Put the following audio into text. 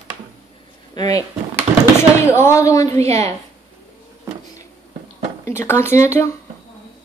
Alright, we'll show you all the ones we have. Intercontinental.